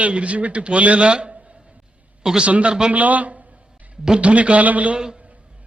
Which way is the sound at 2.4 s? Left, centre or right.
Right.